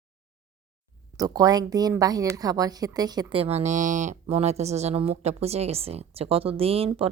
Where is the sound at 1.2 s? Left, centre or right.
Centre.